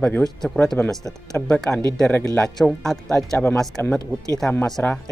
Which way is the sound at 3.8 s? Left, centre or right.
Left.